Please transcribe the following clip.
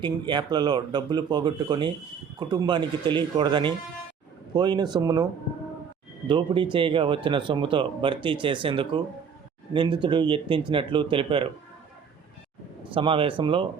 యాప్లలో డబ్బులు పోగొట్టుకొని కుటుంబానికి తెలియకూడదని పోయిన సొమ్మును దోపిడీ చేయగా వచ్చిన సొమ్ముతో భర్తీ చేసేందుకు నిందితుడు యత్నించినట్లు తెలిపారు. సమావేశంలో.